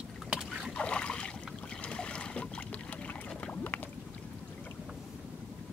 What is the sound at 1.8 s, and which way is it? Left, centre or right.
Boat, centre.